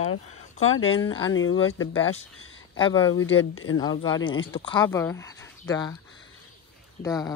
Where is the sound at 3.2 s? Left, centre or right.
Left.